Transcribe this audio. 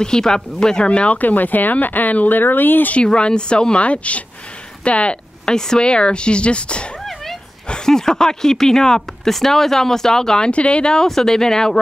To keep up with her milk and with him, and literally she runs so much that I swear she's just not keeping up. The snow is almost all gone today though, so they've been out.